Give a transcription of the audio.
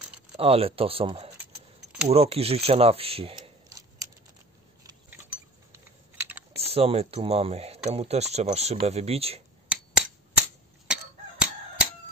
Ale to są uroki życia na wsi. Co my tu mamy? Temu też trzeba szybę wybić.